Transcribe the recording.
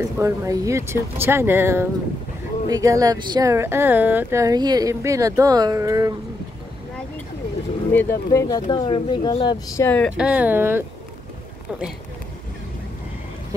For my YouTube channel. Mega love shout out are here in Benidorm. With the Benidorm, mega love shout out.